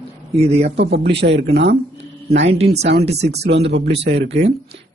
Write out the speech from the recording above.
இது எப்போ பப்ளிஷ் ஆயிருக்குன்னா 1976 வந்து பப்ளிஷ் ஆயிருக்கு.